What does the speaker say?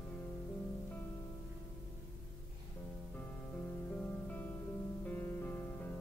(no speech)